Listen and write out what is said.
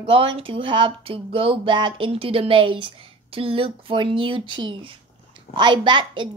Going to have to go back into the maze to look for new cheese. I bet it.